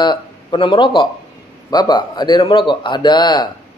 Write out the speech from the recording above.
Pernah merokok? Bapak, ada yang merokok? Ada.